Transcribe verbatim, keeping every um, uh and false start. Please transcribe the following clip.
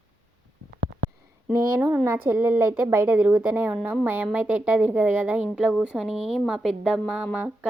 నేను నా చెల్లెళ్ళు అయితే బయట తిరుగుతూనే ఉన్నాం. మా అమ్మ అయితే ఎట్టా తిరగదు కదా, ఇంట్లో కూర్చొని మా పెద్దమ్మ, మా అక్క.